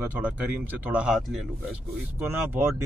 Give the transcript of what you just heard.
थोड़ा करीम से थोड़ा हाथ ले लूँगा इसको। इसको ना बहुत।